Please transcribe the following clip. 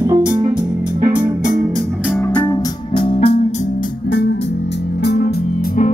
(no speech)